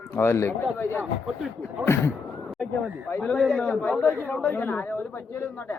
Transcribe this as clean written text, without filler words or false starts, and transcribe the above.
അതല്ലേ.